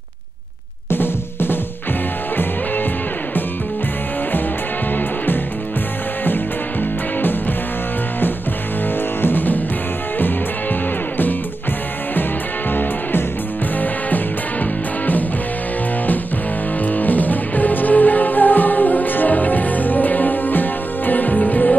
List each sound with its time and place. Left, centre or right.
0.8 s drum: left
4.9 s music: left
9.2 s music: left
16.8 s music: left